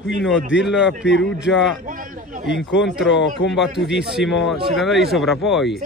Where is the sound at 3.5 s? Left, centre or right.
Centre.